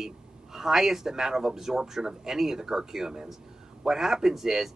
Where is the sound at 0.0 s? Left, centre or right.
Centre.